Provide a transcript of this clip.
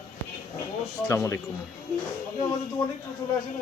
আসসালামু আলাইকুম। আপনি আমাদের দোকানে একটু চলে আসেন।